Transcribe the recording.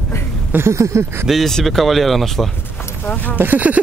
Дейзи себе кавалера нашла. Ага.